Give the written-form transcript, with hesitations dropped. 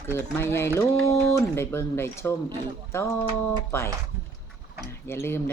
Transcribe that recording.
เกิดใหม่ใหญ่รุ่นได้เบิ่งได้ชมอีกต่อไป อย่าลืม